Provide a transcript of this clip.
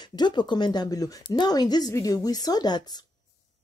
Drop a comment down below. Now in this video, we saw that.